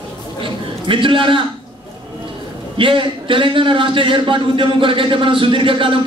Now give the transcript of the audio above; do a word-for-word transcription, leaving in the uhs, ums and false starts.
మిత్రులారా, ఏ తెలంగాణ రాష్ట్ర ఏర్పాటు ఉద్యమం కొరకైతే మనం సుదీర్ఘకాలం.